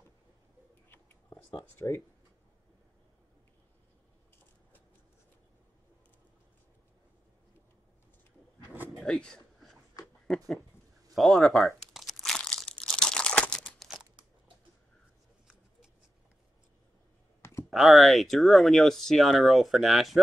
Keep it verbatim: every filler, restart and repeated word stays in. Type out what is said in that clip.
That's not straight. Yikes. Falling apart. All right, Roman Josi on a row for Nashville.